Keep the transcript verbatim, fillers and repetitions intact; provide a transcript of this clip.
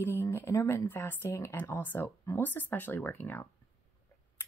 Eating, intermittent fasting, and also most especially working out.